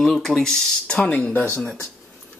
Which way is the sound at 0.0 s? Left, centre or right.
Centre.